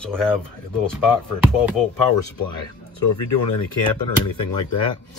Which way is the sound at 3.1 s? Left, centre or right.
Left.